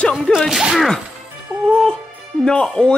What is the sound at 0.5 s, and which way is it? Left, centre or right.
Speech, centre.